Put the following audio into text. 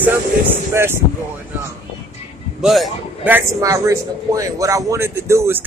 Something special going on. But back to my original point, what I wanted to do is